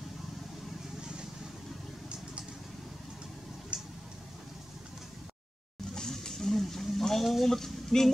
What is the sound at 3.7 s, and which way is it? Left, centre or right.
Vehicle, right.